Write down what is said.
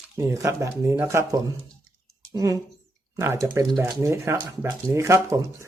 นี่ครับแบบนี้นะครับผม น่าจะเป็นแบบนี้ฮะแบบนี้ครับผม